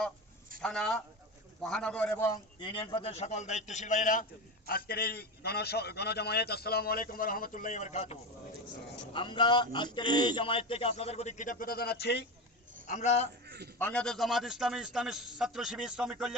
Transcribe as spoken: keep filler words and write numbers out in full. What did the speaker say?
থানা, মহানগর এবং ইউনিয়ন পর্যায়ের সকল দায়িত্বশীল ভাইরা, আজকের এই গণ গণজমায়েত, আসসালামু আলাইকুম রহমতুল্লাহ বরকাতুহু। আমরা আজকের এই জমায়েত থেকে আপনাদের প্রতি কৃতজ্ঞতা জানাচ্ছি। আমরা বাংলাদেশ জামায়াতে ইসলামী, ইসলামী ছাত্র শিবির, শ্রমিক কল্যাণ।